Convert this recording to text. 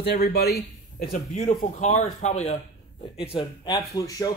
Everybody, it's a beautiful car. It's probably it's an absolute show.